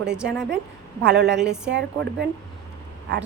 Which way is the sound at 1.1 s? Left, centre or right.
Right.